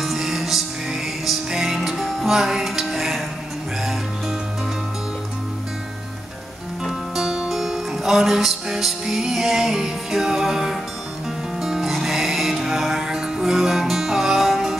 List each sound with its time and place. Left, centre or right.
0.0 s music: centre
6.8 s music: centre